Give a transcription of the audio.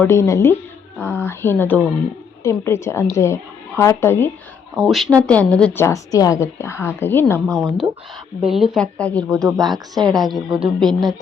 ಬಾಡಿನಲ್ಲಿ ಏನದು ಟೆಂಪ್ರೇಚರ್ ಅಂದರೆ ಹಾಟಾಗಿ ಉಷ್ಣತೆ ಅನ್ನೋದು ಜಾಸ್ತಿ ಆಗುತ್ತೆ. ಹಾಗಾಗಿ ನಮ್ಮ ಒಂದು ಬೆಲ್ಲಿ ಫ್ಯಾಟ್ ಆಗಿರ್ಬೋದು, ಬ್ಯಾಕ್ ಸೈಡ್ ಆಗಿರ್ಬೋದು, ಬೆನ್ನ.